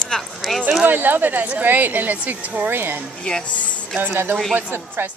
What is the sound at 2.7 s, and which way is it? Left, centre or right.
Speech, right.